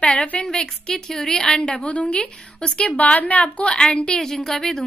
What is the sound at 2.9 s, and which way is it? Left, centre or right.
Speech, left.